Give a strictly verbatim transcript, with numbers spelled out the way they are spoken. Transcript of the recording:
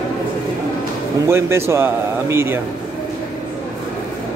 Un buen beso a, a Miriam.